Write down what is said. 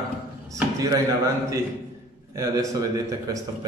Si tira in avanti e adesso vedete questo.